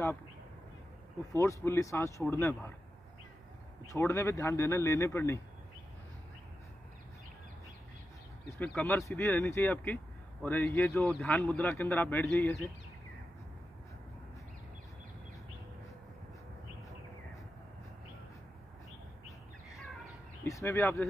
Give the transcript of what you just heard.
आपको फोर्सफुली सांस छोड़ना है बाहर, छोड़ने पे ध्यान देना, लेने पर नहीं। इसमें कमर सीधी रहनी चाहिए आपकी। और ये जो ध्यान मुद्रा के अंदर आप बैठ जाइए ऐसे। इसमें भी आप जैसे।